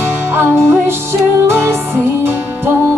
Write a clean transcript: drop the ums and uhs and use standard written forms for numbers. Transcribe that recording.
I wish you were simple.